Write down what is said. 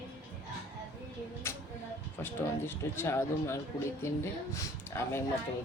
First ಒಂದಿಷ್ಟು ಚಾದು ಮಾಡಿ ಕುಡಿತೀನಿ ರೀ. ಆಮ್ಯಾಗ ಮತ್ತೆ.